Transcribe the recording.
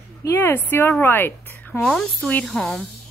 Yes, you're right. Home sweet home.